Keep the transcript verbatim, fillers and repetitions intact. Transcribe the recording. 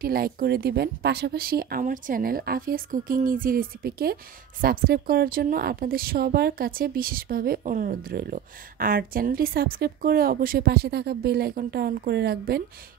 Like করে দিবেন। পাশাপাশি আমার চ্যানেল আফিয়াস কুকিং ইজি রেসিপিকে সাবস্ক্রাইব করার জন্য আপনাদের সবার কাছে বিশেষভাবে অনুরোধ রইল। আর চ্যানেলটি সাবস্ক্রাইব করে অবশ্যই পাশে থাকা বেল আইকনটা অন করে রাখবেন।